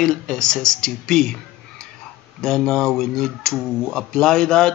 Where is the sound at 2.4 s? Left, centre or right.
Centre.